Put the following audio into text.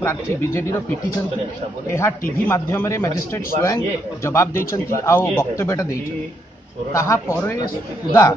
ପ୍ରାର୍ଥୀ ବିଜେଡିର ପିଟିଛନ୍ତି। ଏହା ଟିଭି ମାଧ୍ୟମରେ ମ୍ୟାଜିଷ୍ଟ୍ରେଟ୍ ସ୍ୱୟଂ ଜବାବ ଦେଇଛନ୍ତି ଆଉ ବକ୍ତବ୍ୟଟା ଦେଇଛନ୍ତି। ତାହାପରେ ସୁଦ୍ଧା।